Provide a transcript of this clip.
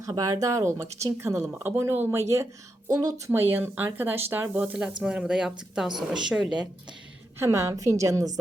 Haberdar olmak için kanalıma abone olmayı unutmayın. Arkadaşlar, bu hatırlatmalarımı da yaptıktan sonra şöyle hemen fincanınızı